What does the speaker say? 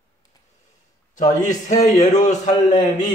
자, 이 새 예루살렘이